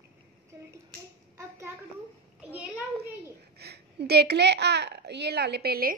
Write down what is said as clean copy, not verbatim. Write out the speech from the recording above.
चलो ठीक है, अब क्या करूँ? ये लाऊं या ये? देख ले, ये ला ले पहले।